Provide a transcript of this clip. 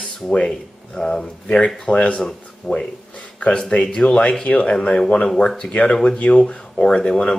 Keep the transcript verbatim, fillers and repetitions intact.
Way, um, very pleasant way, because they do like you and they want to work together with you, or they want to.